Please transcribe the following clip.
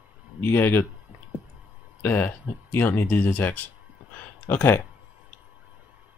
You gotta go. You don't need to do text. Okay.